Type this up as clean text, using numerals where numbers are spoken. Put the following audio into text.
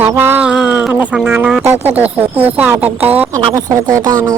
எதை வந்து சொன்னாலும் take it easy, ஈஸியாக எடுத்துட்டு எல்லாத்தையும் சிரிச்சுக்கிட்டே என்னை.